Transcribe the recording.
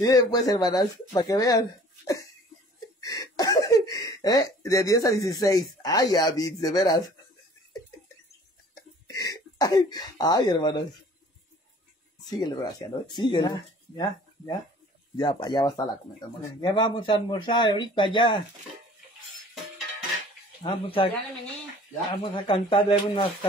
Miren pues, hermanas, para que vean. De 10 a 16. Ay, Abid, de veras. Ay, ay, hermanas. Síguele, Gracia, ¿no? Síguele. Ya, ya, ya. Ya, ya va a estar la comida, hermanos. Ya vamos a almorzar ahorita ya. Vamos a cantarle unas